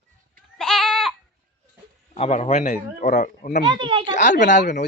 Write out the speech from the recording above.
আবার হয় নাই, ওরা ওর নাম আসবে না, আসবে না।